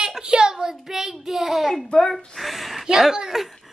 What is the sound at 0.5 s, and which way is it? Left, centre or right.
A child's voice, centre.